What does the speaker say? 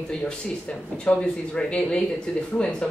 To your system, which obviously is related to the fluence of